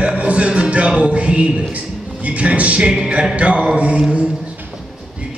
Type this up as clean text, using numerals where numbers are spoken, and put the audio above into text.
Devil's in the double helix. You can't shake that dog he licks. You